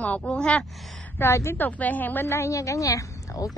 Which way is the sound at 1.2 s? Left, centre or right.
Left.